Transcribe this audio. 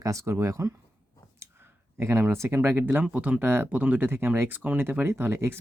কাজ করব এখন। এখানে আমরা সেকেন্ড ব্র্যাকেট দিলাম, প্রথম দুইটা থেকে আমরা এক্স কমন নিতে পারি, তাহলে এক্স।